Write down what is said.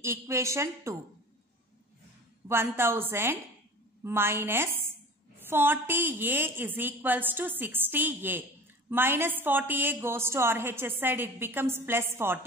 Equation 2. 1000 minus 40A is equals to 60A. Minus 40A goes to RHS side, it becomes plus 40.